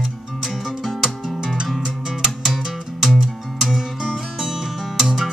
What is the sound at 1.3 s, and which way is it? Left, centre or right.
Music, centre.